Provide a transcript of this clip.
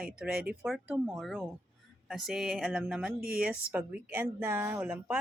Ready for tomorrow. Kasi alam naman this, pag weekend na, walang